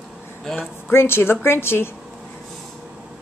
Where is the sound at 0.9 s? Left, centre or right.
Left.